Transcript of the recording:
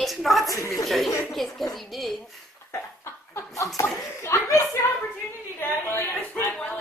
Did not see me take it. Because you did. You missed your opportunity, Daddy. William, I'm really.